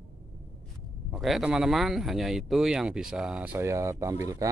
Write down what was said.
Oke teman-teman, hanya itu yang bisa saya tampilkan.